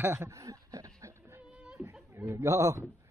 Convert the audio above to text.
Here we go.